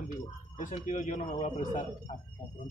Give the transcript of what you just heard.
Digo, en ese sentido yo no me voy a prestar a confrontar.